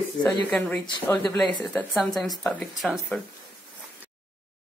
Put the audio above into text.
So you can reach all the places that sometimes public transport.